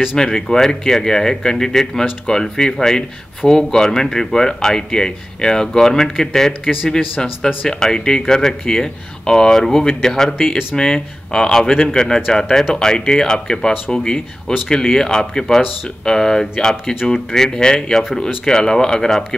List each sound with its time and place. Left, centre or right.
0.2 s speech: centre